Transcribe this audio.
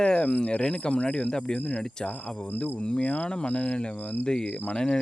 ரேணுகா முன்னாடி வந்து அப்படி வந்து நடித்தா அவள் வந்து உண்மையான மனநிலை வந்து மனநிலை.